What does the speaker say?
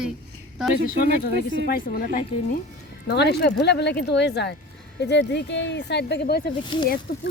সোনা টোনা কিছু পাইছে মনে হয়, তাই কিনি না, অনেক সময় ভুলে ভুলে কিন্তু হয়ে যায়। এই যে দিকে এই সাইড ব্যাগে বসে কি এত।